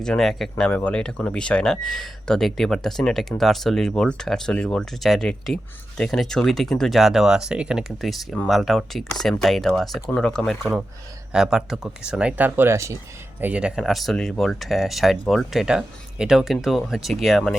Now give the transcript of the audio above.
একজনে এক এক নামে বলে, এটা কোনো বিষয় না। তো দেখতেই পারতেছেন এটা কিন্তু 48 ভোল্ট, 48 ভোল্টের 4 রেটটি। তো এখানে ছবিতে কিন্তু যা দেওয়া আছে এখানে কিন্তু মালটাও ঠিক সেম তাই দেওয়া আছে, কোনো রকমের কোনো পার্থক্য কিছু নাই। তারপরে আসি, এই যে দেখেন 48 ভোল্ট, 60 ভোল্ট, এটাও কিন্তু হচ্ছে গিয়া মানে।